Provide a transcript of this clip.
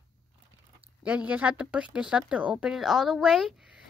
Then you just have to push this up to open it all the way.